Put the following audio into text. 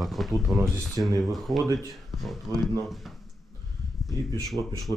Так, отут воно зі стіни виходить, от видно. І пішло, пішло.